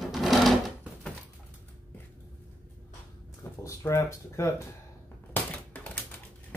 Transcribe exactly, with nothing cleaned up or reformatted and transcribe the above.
A couple of straps to cut.